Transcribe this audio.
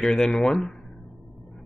Than 1.